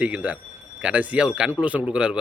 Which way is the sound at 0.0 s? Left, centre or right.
Right.